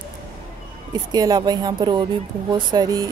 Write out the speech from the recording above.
इसके अलावा यहाँ पर और भी बहुत सारी।